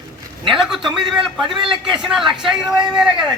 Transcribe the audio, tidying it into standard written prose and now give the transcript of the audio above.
నెలకు 9,000 10,000 లెక్కేసినా 1,20,000 కదా.